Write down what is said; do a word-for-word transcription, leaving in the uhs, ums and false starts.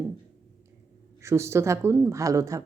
সুস্থ থাকুন, ভালো থাকুন।